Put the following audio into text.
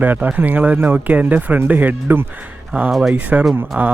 കേട്ടോ. നിങ്ങൾ നോക്കിയാൽ എന്റെ ഫ്രണ്ട് ഹെഡും വൈസറും.